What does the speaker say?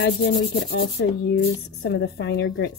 Imagine we could also use some of the finer grit